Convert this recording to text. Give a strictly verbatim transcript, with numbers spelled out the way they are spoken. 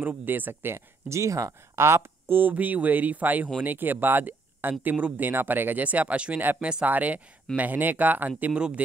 रूप दे सकते हैं। जी हाँ, आपको भी वेरीफाई होने के बाद अंतिम रूप देना पड़ेगा। जैसे आप अश्विन ऐप में सारे महीने का अंतिम रूप दे।